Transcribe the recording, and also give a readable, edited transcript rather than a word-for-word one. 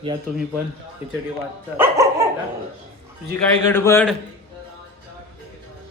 या तुम्ही पण खिचडी भात. तुझी काय गडबड?